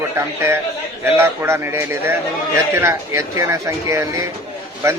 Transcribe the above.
ಟಮಟೆ ಎಲ್ಲ ಕೂಡ ನಡೆಯಲಿದೆ. ಹೆಚ್ಚಿನ ಹೆಚ್ಚಿನ ಸಂಖ್ಯೆಯಲ್ಲಿ ಬಂದು.